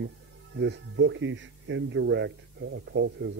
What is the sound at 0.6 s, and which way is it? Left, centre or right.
Speech, right.